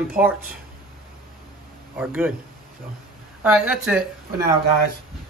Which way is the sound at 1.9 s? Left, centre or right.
Centre.